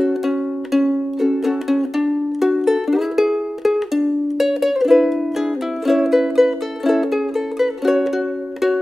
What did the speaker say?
(no speech)